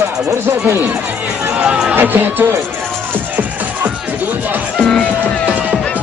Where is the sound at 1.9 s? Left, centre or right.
Right.